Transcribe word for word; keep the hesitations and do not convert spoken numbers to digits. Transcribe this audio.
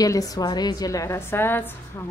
ديال les soirées، ديال العراسات.